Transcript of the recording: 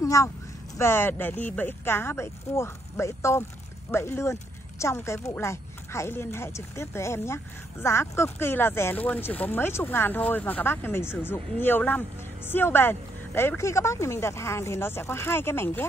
Nhau về để đi bẫy cá, bẫy cua, bẫy tôm, bẫy lươn trong cái vụ này, hãy liên hệ trực tiếp tới em nhé. Giá cực kỳ là rẻ luôn, chỉ có mấy chục ngàn thôi mà các bác nhà mình sử dụng nhiều năm, siêu bền. Đấy, khi các bác nhà mình đặt hàng thì nó sẽ có hai cái mảnh ghép.